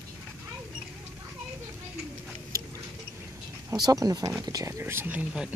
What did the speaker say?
I was hoping to find like a jacket or something, but